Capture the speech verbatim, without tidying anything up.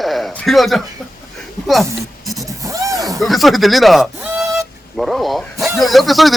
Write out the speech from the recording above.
지금 저 옆에 소리 들리나? 뭐라고? 여, 옆에 소리.